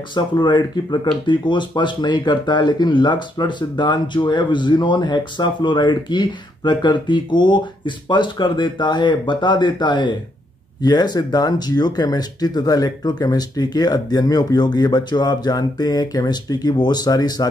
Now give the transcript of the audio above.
Hexafluoride की प्रकृति को स्पष्ट नहीं करता है, लेकिन लक्स फ्लड सिद्धांत जो है वो जीनॉन हेक्साफ्लोराइड की प्रकृति को स्पष्ट कर देता है, बता देता है। यह सिद्धांत जियोकेमिस्ट्री तथा इलेक्ट्रोकेमिस्ट्री के अध्ययन में उपयोगी है। बच्चों आप जानते हैं केमिस्ट्री की बहुत सारी